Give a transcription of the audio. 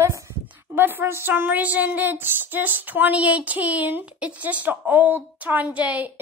But for some reason, it's just 2018. It's just an old time day.